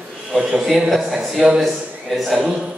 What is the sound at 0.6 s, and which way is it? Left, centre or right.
A man's voice, centre.